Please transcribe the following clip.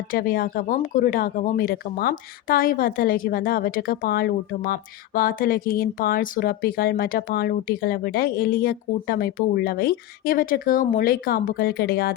அற்றவையாகவும் குருடாகவும் இருக்குமாம். தாய் வாத்தலகி வந்து அவற்றுக்கு பால் ஊட்டுமாம். வாத்தலகியின் பால் சுரப்பிகள் மற்ற பால் ஊட்டிகளை விட எளிய கூட்டமைப்பு உள்ளவை. இவற்றுக்கு முளைக்காம்புகள் கிடையாது.